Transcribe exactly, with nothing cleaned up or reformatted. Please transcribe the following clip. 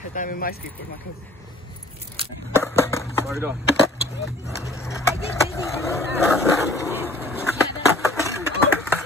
It's not even my skateboard, my cousin. Start it off. I get dizzy really fast.